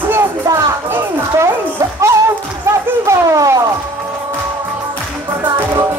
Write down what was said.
Hacienda, esto es Oncativo.